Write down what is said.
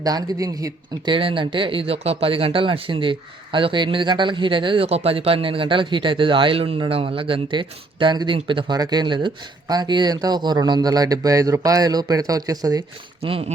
దానికి దీనికి తేడా ఏంటంటే ఇది ఒక 10 గంటలు నడిచింది, అది ఒక 8 గంటలకు హీట్ అవుతుంది, ఇది ఒక 10-12 గంటలకు హీట్ అవుతుంది. ఆయిల్ ఉండడం వల్ల గంతే. దానికి దీనికి పెద్ద ఫరక్ ఏం లేదు. మనకి ఎంత ఒక 275 రూపాయలు పెడితే వచ్చేస్తుంది.